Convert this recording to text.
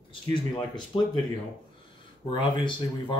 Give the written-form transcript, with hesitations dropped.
Excuse me, like a split video, where obviously we've